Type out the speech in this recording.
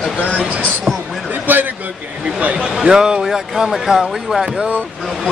A very sore winner. He played a good game. He played. Yo, we at Comic-Con. Where you at, yo?